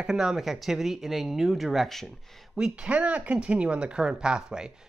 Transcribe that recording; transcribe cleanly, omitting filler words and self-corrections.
Economic activity in a new direction. We cannot continue on the current pathway.